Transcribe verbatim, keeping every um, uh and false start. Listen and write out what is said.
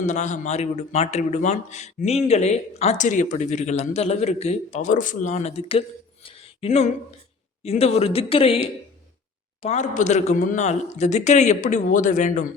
மாறிவிடு மாற்றி விடுவான். நீங்களே ஆச்சரியப்படுவீர்கள். அந்த அளவிற்கு பவர்ஃபுல்லான திக்ர். இன்னும் இந்த ஒரு திக்கரை பார்ப்பதற்கு முன்னால் இந்த திக்கரை எப்படி ஓத வேண்டும்?